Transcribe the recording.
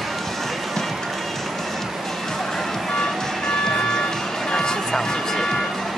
要吃草是不是？